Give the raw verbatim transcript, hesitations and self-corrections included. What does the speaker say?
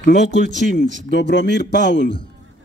Locul cinci, Dobromir Paul.